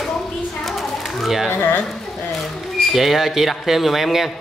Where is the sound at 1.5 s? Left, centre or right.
Left.